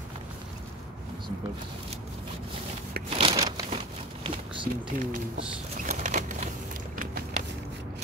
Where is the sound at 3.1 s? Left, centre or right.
Right.